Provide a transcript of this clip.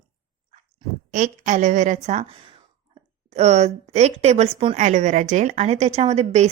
एक tablespoon aloe vera gel आणि त्याच्यामध्ये.